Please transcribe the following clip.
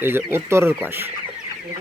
এই যে উত্তরের পাশ।